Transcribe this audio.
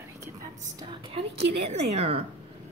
How do you get that stuck? How do you get in there?